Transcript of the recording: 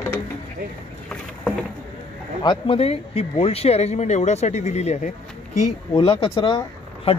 आतमध्ये ही बोल्टची अरेंजमेंट एवढ्यासाठी दिलेली आहे की ओला कचरा हा.